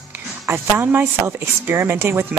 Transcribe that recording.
I found myself experimenting with